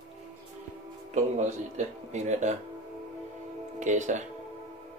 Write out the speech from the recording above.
Tuolla sitten pidetään kesä.